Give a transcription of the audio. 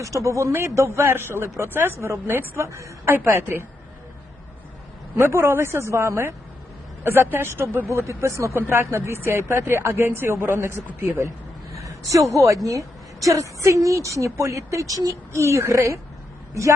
Щоб вони довершили процес виробництва Айпетрі. Ми боролися з вами за те, щоб було підписано контракт на 200 Айпетрі Агенції оборонних закупівель. Сьогодні через цинічні політичні ігри я